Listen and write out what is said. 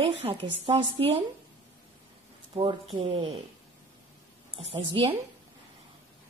Pareja que estás bien porque estáis bien.